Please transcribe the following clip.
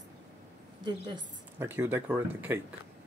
did this. Like you decorate the cake.